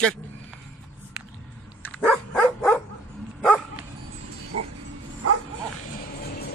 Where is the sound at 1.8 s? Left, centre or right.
Centre.